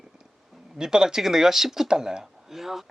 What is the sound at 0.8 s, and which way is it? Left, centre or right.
Speech, right.